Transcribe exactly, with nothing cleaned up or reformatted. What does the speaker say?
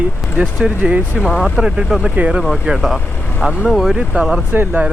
Just ഒരു jersey മാത്രം ഇട്ടിട്ടൊന്ന് കയറി നോക്കി കേട്ടോ. അന്ന് ഒരു തളർച്ചയില്ലായിരുന്നു.